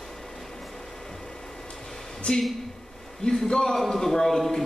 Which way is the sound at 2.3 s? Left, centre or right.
Left.